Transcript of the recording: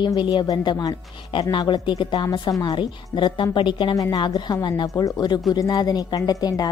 വലിയ ബന്ധമാണ്. എറണാകുളത്തേക്ക് താമസം മാറി നൃത്തം പഠിക്കണമെന്ന ആഗ്രഹം വന്നപ്പോൾ ഒരു ഗുരുനാഥനെ കണ്ടെത്തേണ്ട.